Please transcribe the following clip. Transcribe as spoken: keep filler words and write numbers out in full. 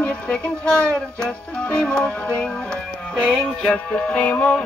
You're sick and tired of just the same old thing, saying just the same old.